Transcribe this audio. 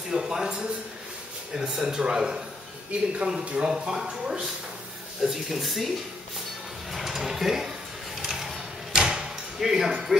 Steel appliances and a center island. Even comes with your own pot drawers, as you can see. Okay. Here you have a great